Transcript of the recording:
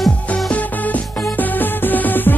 (no speech)